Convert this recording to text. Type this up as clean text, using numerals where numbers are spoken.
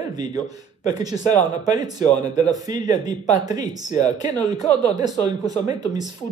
Video, perché ci sarà un'apparizione della figlia di Patrizia, che non ricordo adesso, in questo momento mi sfugge.